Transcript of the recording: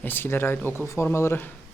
Eskilere ait okul formaları.